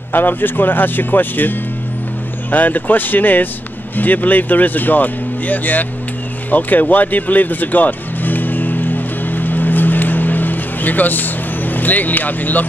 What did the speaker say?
And I'm just going to ask you a question. And the question is, do you believe there is a God? Yes. Yeah. Okay, why do you believe there's a God? Because lately I've been